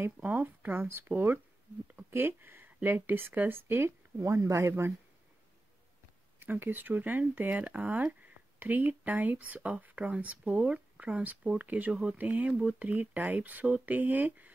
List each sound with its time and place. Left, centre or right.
0.2 s speech: right
6.4 s speech: right